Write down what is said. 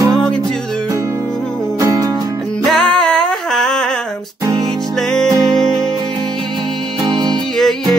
Walk into the room and I'm speechless.